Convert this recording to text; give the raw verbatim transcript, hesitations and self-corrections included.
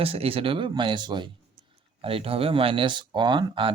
এই সাইডে হবে মাইনাস ওয়াই, আর এটা হবে মাইনাস ওয়ান আর।